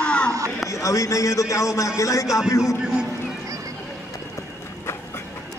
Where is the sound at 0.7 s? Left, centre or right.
Left.